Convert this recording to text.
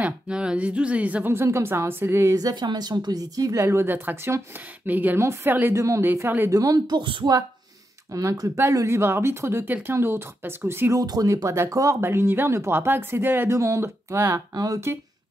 Rien. Ça fonctionne comme ça, hein. C'est les affirmations positives, la loi d'attraction, mais également faire les demandes, et faire les demandes pour soi. On n'inclut pas le libre arbitre de quelqu'un d'autre, parce que si l'autre n'est pas d'accord, bah, l'univers ne pourra pas accéder à la demande. Voilà, hein, ok.